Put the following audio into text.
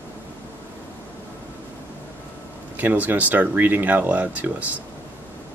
The Kindle's going to start reading out loud to us.